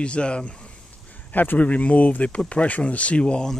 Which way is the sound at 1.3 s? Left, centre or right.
Left.